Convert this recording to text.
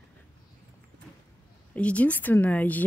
Единственное,